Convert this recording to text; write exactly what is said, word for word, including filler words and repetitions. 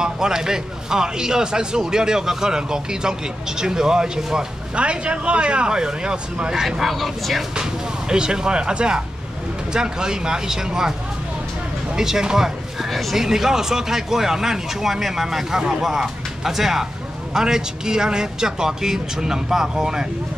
我来买啊！一二三四五六六个客人，五支总计一千就要一千块。来一千块呀！一千块有人要吃吗？一千块。一千块啊，这样，这样可以吗？一千块，一千块，你你跟我说太贵啊，那你去外面买买看好不好？啊这样，按呢一支按呢这大支，剩两百块呢。